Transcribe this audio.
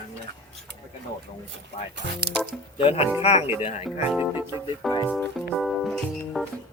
ไปกระโดดลงไป เดินหันข้างดิเดินหันข้างดึกดึกดึกดึกไป